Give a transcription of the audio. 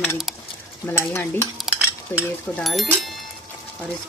हमारी मलाई हांडी। तो ये इसको डाल के और इस।